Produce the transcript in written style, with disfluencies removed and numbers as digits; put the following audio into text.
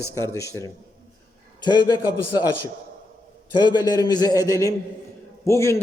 Kardeşlerim. Tövbe kapısı açık. Tövbelerimizi edelim. Bugün